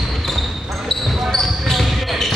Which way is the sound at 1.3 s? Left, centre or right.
Centre.